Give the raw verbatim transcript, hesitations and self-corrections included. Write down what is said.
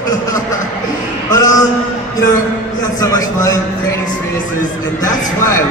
But um, you know, we had so much fun, great experiences, and that's why.